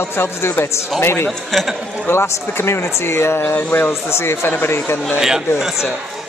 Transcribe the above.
Help to do a bit, maybe. We'll ask the community in Wales to see if anybody can do it. So.